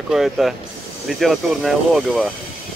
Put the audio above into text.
Какое-то литературное логово.